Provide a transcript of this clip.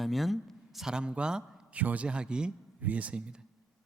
사람과 교제하기 위해서입니다.